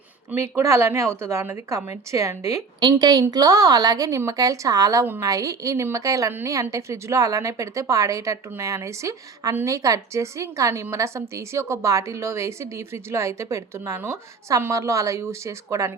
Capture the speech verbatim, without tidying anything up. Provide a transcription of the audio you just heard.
మీకు కూడా అలానే అవుతుందా అన్నది కామెంట్ చేయండి. ఇంకా ఇంట్లో అలాగే నిమ్మకాయలు చాలా ఉన్నాయి. ఈ నిమ్మకాయలన్నీ అంటే ఫ్రిడ్జ్లో అలానే పెడితే పాడేటట్టు ఉన్నాయి అనేసి అన్నీ కట్ చేసి ఇంకా నిమ్మరసం తీసి ఒక బాటిల్లో వేసి డీ ఫ్రిడ్జ్లో అయితే పెడుతున్నాను, సమ్మర్లో అలా యూస్ చేసుకోవడానికి.